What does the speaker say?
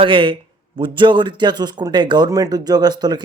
అలాగే ఉద్యోగరీత్యా చూసుకుంటే గవర్నమెంట్ ఉద్యోగస్తులకి.